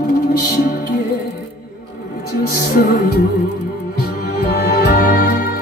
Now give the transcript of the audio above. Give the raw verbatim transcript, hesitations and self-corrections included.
쉽게 헤어졌어요.